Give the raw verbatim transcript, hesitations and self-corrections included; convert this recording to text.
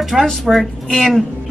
Transferred in.